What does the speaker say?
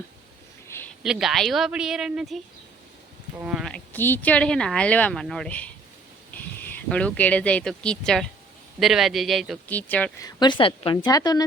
એટલે ગાયો આપણી હેરાન નથી, પણ કીચડ હે ને હાલવામાં નડે. હવે ઉકેડે જાય તો કીચડ, દરવાજે જાય તો કીચડ. વરસાદ પણ જાતો નથી.